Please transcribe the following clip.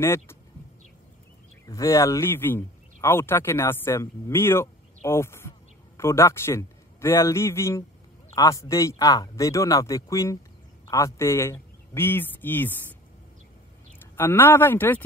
Their living, au taken as a middle of production. They are living as they are. They don't have the queen as the bees is. Another interesting